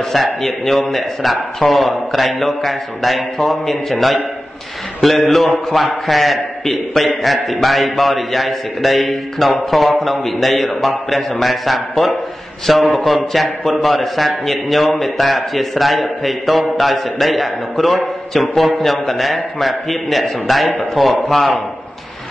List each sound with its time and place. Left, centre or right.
0.1 s a man's voice: centre